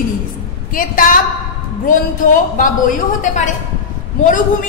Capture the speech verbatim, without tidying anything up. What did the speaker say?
জিনিস। কেতাব গ্রন্থ বা বইও হতে পারে। মরুভূমি।